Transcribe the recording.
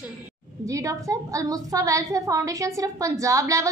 जी doctor साहब, अल Mustafa welfare foundation सिर्फ Punjab level.